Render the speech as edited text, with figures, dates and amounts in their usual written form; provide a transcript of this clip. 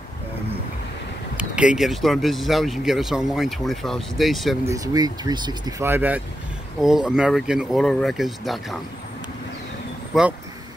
Can't get us during business hours. You can get us online 24 hours a day, 7 days a week, 365 at allamericanautoWreckers.com. Well,